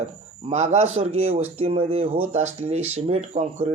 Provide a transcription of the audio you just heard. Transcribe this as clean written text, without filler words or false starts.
मागासवर्गीय वस्तीमध्ये होत असलेले सिमेंट कॉन्क्रीट.